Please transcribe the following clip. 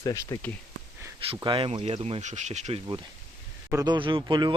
Все ж таки шукаємо, і я думаю, що ще щось буде. Продовжую полювати.